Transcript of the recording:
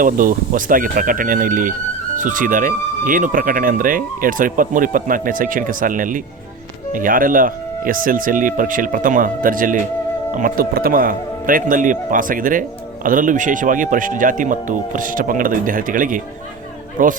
ಒಂದು ಹೊಸದಾಗಿ ಪ್ರಕಟಣೆಯನ್ನು ಇಲ್ಲಿ ಸೂಚಿಸಿದ್ದಾರೆ. ಏನು ಪ್ರಕಟಣೆ ಅಂದರೆ, 2023-24ನೇ ಶೈಕ್ಷಣಿಕ ಸಾಲಿನಲ್ಲಿ ಯಾರೆಲ್ಲ SSLಸಿಯಲ್ಲಿ ಪರೀಕ್ಷೆಯಲ್ಲಿ ಪ್ರಥಮ ದರ್ಜೆಯಲ್ಲಿ ಮತ್ತು ಪ್ರಥಮ ಪ್ರಯತ್ನದಲ್ಲಿ ಪಾಸಾಗಿದ್ದರೆ, ಅದರಲ್ಲೂ ವಿಶೇಷವಾಗಿ ಪರಿಶಿಷ್ಟ ಜಾತಿ ಮತ್ತು ಪರಿಶಿಷ್ಟ ಪಂಗಡದ ವಿದ್ಯಾರ್ಥಿಗಳಿಗೆ ಪ್ರೋತ್ಸಾಹ.